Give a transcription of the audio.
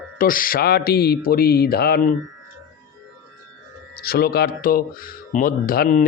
পট্টশাটি পরিধান। শ্লোকার্থ: মধ্যাহ্নে।